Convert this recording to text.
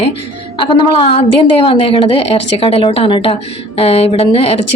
അപ്പം നമ്മൾ ആദ്യം ദേ വന്നേക്കണത് ഇറച്ചിക്കടയിലോട്ടാണ് കേട്ടോ. ഇവിടെ നിന്ന് ഇറച്ചി.